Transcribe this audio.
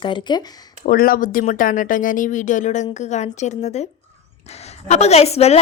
ആൾക്കാർക്ക് ഉള്ള ബുദ്ധിമുട്ടാണ് കേട്ടോ ഞാൻ ഈ വീഡിയോയിലൂടെ നിങ്ങൾക്ക് കാണിച്ചു തരുന്നത്. അപ്പോൾ ഗൈസ്, വെള്ളം.